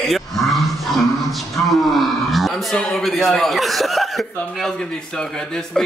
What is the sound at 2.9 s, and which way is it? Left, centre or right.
Speech, centre.